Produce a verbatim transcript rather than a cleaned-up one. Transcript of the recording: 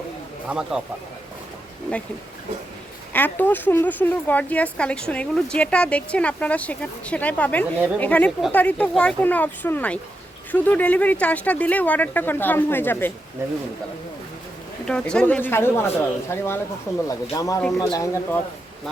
ধামাকা অফার। দেখেন, এত সুন্দর সুন্দর গর্জিয়াস কালেকশন। এগুলো যেটা দেখছেন আপনারা সেখা- সেটাই পাবেন। এখানে প্রতারিত হওয়ার কোনো অপশন নাই। শুধু ডেলিভারি চার্জটা দিলে অর্ডারটা কনফার্ম হয়ে যাবে। Navy blue colour. এটা হচ্ছে নেভি। এগুলো কিন্তু শাড়িও বানাতে পারবেন। শাড়ি বানালে খুব সুন্দর লাগবে। জামা, ওড়না, লেহেঙ্গা, টপ।